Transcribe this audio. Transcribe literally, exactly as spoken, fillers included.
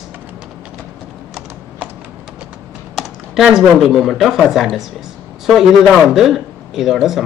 Transboundary movement of hazardous waste. So இதுதான் வந்து இதோட.